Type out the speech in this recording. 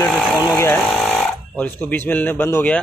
On हो गया है और इसको बीच में लेने बंद हो गया है।